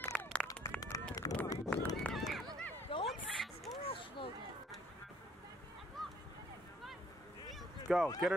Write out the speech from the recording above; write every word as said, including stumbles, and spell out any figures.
Don't splash, Logan. Go. Get her.